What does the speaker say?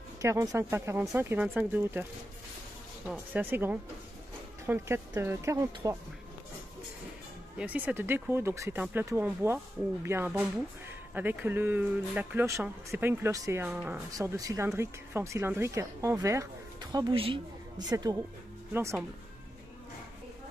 45 par 45 et 25 de hauteur. C'est assez grand. 34, 43. Il y a aussi cette déco, donc c'est un plateau en bois ou bien un bambou avec la cloche. Hein. C'est pas une cloche, c'est un sorte de cylindrique, forme cylindrique en verre, 3 bougies, 17 € l'ensemble.